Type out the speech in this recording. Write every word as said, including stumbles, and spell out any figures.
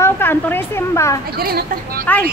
Ka ang tourism ba? Ay, diri na ta. Ay.